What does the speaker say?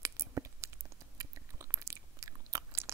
(no speech)